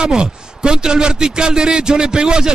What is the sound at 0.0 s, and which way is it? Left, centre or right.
A man's voice, right.